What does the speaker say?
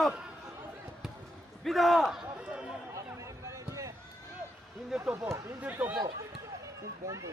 Bir daha. İndir topu, indir topu.